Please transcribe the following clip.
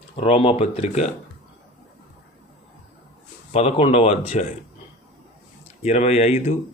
రోమాపత్రిక 11వ అధ్యాయం 25.